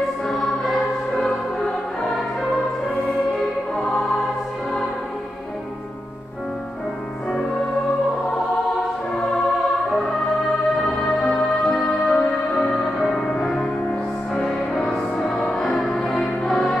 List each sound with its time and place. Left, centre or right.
0.3 s music: centre
11.1 s music: centre